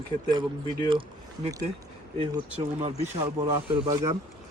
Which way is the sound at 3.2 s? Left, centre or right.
Centre.